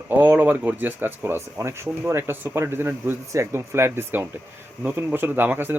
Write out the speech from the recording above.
All over gorgeous কাজ করা আছে। অনেক সুন্দর একটা সুপার ডিজাইনের ড্রেস দিচ্ছি একদম ফ্ল্যাট ডিসকাউন্টে। নতুন বছরের ধামাকা।